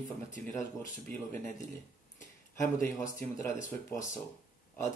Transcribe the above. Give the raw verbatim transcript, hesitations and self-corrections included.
Informativni razgovor su bili ove nedelje. Hajmo da ih ostavimo da rade svoj posao. A.